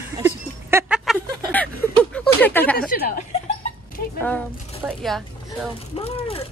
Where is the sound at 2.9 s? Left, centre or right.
Left.